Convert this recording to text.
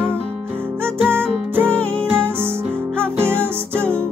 The temptingness I feel.